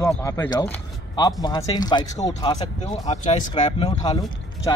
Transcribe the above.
आप वहाँ पे जाओ, आप वहाँ से इन बाइक्स को उठा सकते हो। आप चाहे स्क्रैप में उठा लो, चाहे।